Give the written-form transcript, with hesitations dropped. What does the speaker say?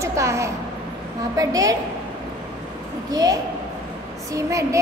चुका है। वहाँ पर did, देखिए सी में।